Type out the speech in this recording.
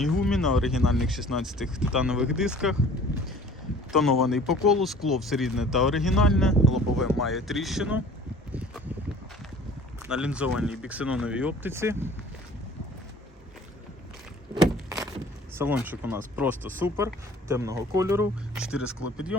Гумі на оригінальних 16 титанових дисках. Тонований по колу, скло все рідне та оригінальне, лобове має тріщину. На лінзованій біксеноновій оптиці. Салончик у нас просто супер, темного кольору, 4 склопідйомники.